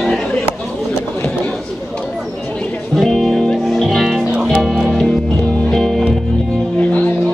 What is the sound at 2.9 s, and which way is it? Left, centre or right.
Music, centre.